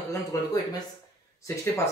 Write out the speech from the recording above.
ಅಂಕಗಳನ್ನು ತಗೊಳ್ಬೇಕು. It means 60%.